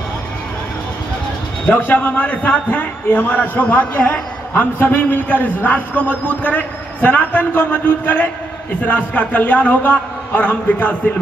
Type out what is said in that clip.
Doctor साहब हमारे साथ हैं, ये हमारा सौभाग्य है। हम सभी मिलकर इस राष्ट्र को मजबूत करें, सनातन को मजबूत करें, इस राष्ट्र का कल्याण होगा और हम विकासशील।